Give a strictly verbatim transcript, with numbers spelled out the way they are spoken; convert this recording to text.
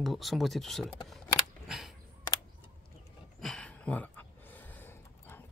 s'emboîter tout seul. Voilà.